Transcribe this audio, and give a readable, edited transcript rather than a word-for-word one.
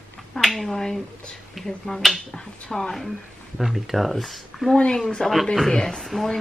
Mummy won't, because Mummy doesn't have time. Mummy does. Mornings are my busiest. Mornings.